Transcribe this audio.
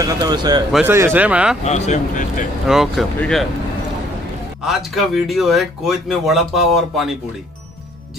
वैसा ही है, सेम है। हाँ, सेम टेस्ट है। ओके ठीक है। आज का वीडियो है कुवैत में वड़ा पाव और पानी पूरी।